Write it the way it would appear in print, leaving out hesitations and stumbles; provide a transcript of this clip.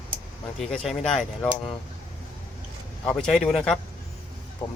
บางทีก็ใช้ไม่ได้เดี๋ยวลอง เอาไปใช้ดูนะครับ ผม